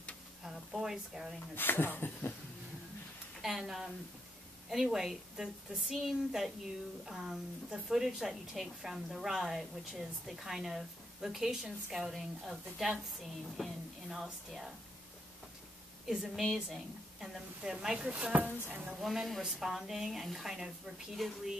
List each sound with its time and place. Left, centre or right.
0.4 s sizzle: centre
1.5 s speech: left
3.4 s a woman's voice: centre
13.6 s a sound: centre
16.1 s a woman's voice: centre
17.6 s a woman's voice: centre
18.9 s a woman's voice: centre